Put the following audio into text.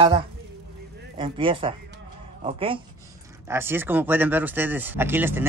Empieza, ¿ok? Así es como pueden ver ustedes. Aquí les tenemos.